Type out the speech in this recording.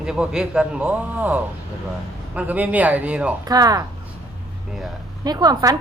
สิบ่ผิดกันบ่คิดว่า มันก็มีเมียดีเนาะ ค่ะ นี่ล่ะ ในความฝัน